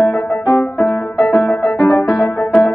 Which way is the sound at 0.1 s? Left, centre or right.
Centre.